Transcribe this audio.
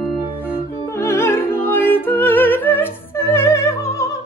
Bereite dich, Zion.